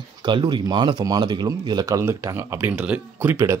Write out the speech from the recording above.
கல்லூரி மாணவ மாணவிகளும் இதில் கலந்துக்கிட்டாங்க அப்படின்றது குறிப்பிட.